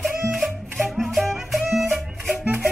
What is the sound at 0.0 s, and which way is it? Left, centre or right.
Music, centre.